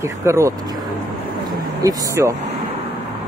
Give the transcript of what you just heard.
Таких коротких. И все.